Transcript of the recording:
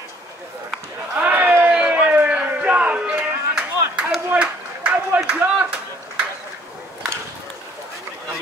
Hey! Good job, Attaboy, Josh!